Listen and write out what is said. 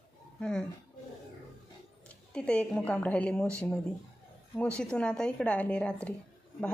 तिथं एक मुक्काम राहिले मोशीमध्ये. मोशीतून आता इकडं आले रात्री.